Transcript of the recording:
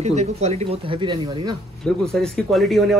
देखो क्वालिटी बहुत हैवी रहने वाली ना। बिल्कुल सर, इसकी क्वालिटी होने।